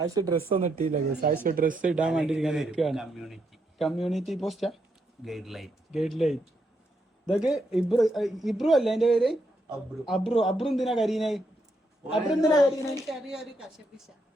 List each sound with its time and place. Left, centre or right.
0.0 s speech: centre
0.4 s speech: right
1.9 s a man's voice: centre